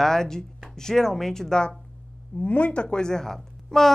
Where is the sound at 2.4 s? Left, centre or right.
Left; by 3.9 s centre.